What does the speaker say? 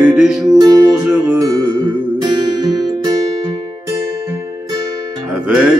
Des jours heureux avec.